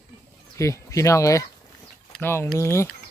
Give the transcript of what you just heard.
พี่น้องเอ้ย น้องหมี